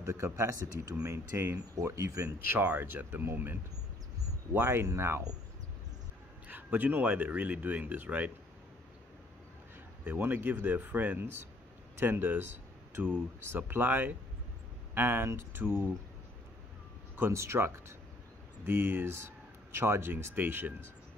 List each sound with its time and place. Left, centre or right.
0.0 s speech: right
2.6 s speech: right
4.6 s speech: right
6.4 s speech: right
10.0 s speech: right
17.3 s speech: right